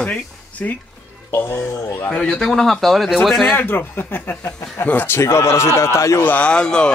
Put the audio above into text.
Sí. Oh, pero yo tengo unos adaptadores de USB. Eso tiene AirDrop. No, chico, pero si te está ayudando.